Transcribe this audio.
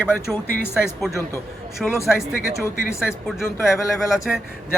একেবারে 34 সাইজ পর্যন্ত, 16 সাইজ থেকে 34 সাইজ পর্যন্ত অ্যাভেলেবেল আছে।